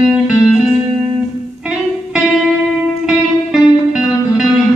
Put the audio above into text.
(no speech)